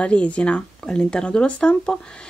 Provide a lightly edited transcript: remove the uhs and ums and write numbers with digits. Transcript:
La resina all'interno dello stampo.